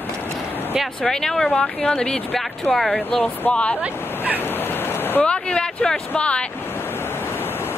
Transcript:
Yeah, so right now we're walking on the beach back to our little spot. We're walking back to our spot.